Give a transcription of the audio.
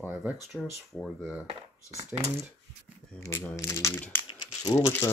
5 extras for the sustained, and we're going to need to overcharge.